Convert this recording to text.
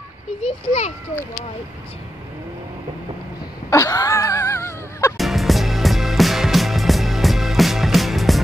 Is this left or right?